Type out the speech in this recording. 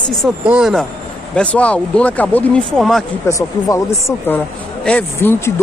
Santana. Pessoal, o dono acabou de me informar aqui, pessoal, que o valor desse Santana é 22.